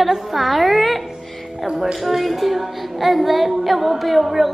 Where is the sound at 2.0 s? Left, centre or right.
Centre.